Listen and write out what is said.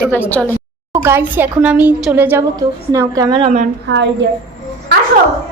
তো গাইস চলে। তো গাইস এখন আমি চলে যাব। তো নাও ক্যামেরাম্যান, হাই আসো।